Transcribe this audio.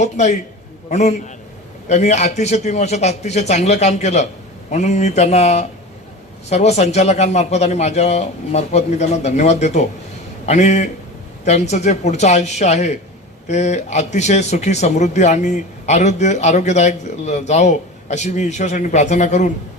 होत नाही. म्हणून त्यांनी अतिशय 3 वर्षात अतिशय चांगलं काम केलं, म्हणून मी त्यांना सर्व संचालकांमार्फत आणि माझ्यामार्फत मी त्यांना धन्यवाद देतो आणि त्यांचं जे पुढचं आयुष्य आहे ते अतिशय सुखी, समृद्धी आणि आरोग्यदायक जावो अशी मी ईश्वरचरणी प्रार्थना करून.